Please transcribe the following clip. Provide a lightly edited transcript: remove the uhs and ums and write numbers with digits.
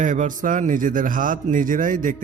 ড্রাইভার্সরা নিজেদের হাত নিজেরাই দেখতে।